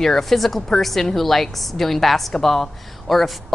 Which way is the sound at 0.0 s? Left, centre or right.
Centre.